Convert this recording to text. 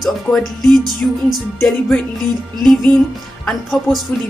Of God lead you into deliberate living and purposeful living.